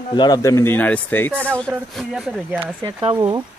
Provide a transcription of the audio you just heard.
A lot of them in the United States. Esta era otra orquídea, pero ya se acabó.